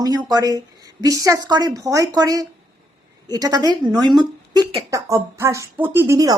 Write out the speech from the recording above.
সমীহ করে, বিশ্বাস করে, ভয় করে। এটা তাদের নৈমিত্তিক একটা অভ্যাস, প্রতিদিনের।